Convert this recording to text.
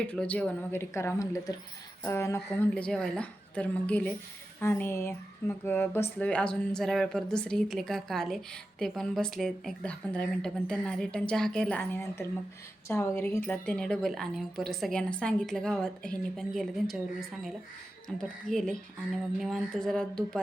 भेटलो, जेवण वगैरे करा म्हणलं तर नको म्हणले जेवायला, तर मग गेले आणि मग बसलो अजून जरा वेळ. परत दुसरे इथले काका आले, ते पण बसले एक 10-15 मिनटं, पण त्यांना रिटर्न चहा केला आणि नंतर मग चहा वगैरे घेतला त्याने डबल. आणि मग परत सगळ्यांना सांगितलं गावात, ह्यांनी पण गेलं त्यांच्याबरोबर सांगायला आणि परत गेले. आणि मग निवांत जरा दुपार.